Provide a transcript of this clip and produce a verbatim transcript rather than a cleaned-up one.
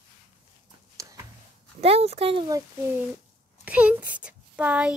That was kind of like being pinched by